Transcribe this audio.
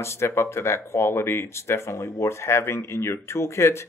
Step up to that quality. It's definitely worth having in your toolkit.